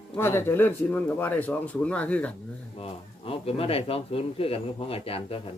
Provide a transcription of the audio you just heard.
ว่าจะเจริญศิลป์มันก็ว่าได้20มาคือกัน บ่เอาก็มาได้20คือกันกับของอาจารย์ตัวคัน